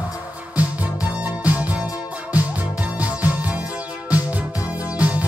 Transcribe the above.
(no speech)